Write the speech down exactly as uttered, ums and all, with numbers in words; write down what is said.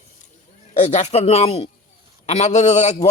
এই গাছটার নাম আমাদের এলাকায়।